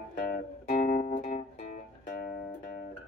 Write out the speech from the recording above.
(no speech)